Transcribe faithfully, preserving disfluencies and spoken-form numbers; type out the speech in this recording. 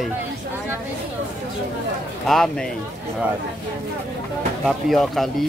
Amém. Tapioca ali.